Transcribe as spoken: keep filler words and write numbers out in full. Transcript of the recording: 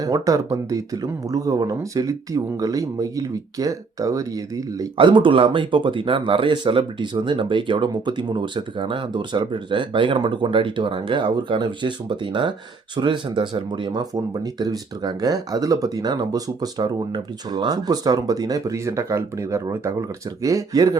Motor பந்தயத்திலும் முழு கவனம் செலுத்தி உங்களை மகிழ்விக்க தவறியது இல்லை. அது மட்டும் இல்லாமல் இப்போ பார்த்தீங்கன்னா நிறைய செலிபிரிட்டிஸ் வந்து நம்ம ஏகேவோட முப்பத்தி மூணு வருஷத்துக்கான அந்த ஒரு செலிபிரிட்டியை பயங்கரமாக கொண்டாடிட்டு வராங்க. அவருக்கான விசேஷம் பார்த்தீங்கன்னா சுரேஷ் சந்தா சார் மூலியமாக ஃபோன் பண்ணி தெரிவிச்சிட்டு இருக்காங்க. அதில் பார்த்தீங்கன்னா நம்ம சூப்பர் ஸ்டார் ஒன்று அப்படின்னு சொல்லலாம். சூப்பர் ஸ்டாரும் பார்த்தீங்கன்னா இப்போ ரீசெண்டாக கால் பண்ணியிருக்காரு, தகவல் கிடைச்சிருக்கு. ஏற்கனவே.